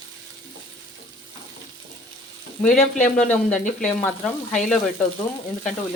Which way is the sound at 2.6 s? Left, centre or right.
Centre.